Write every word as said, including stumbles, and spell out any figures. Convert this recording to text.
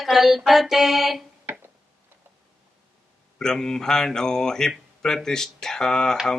कल्पते। ब्रह्मणो हि प्रतिष्ठाहम्।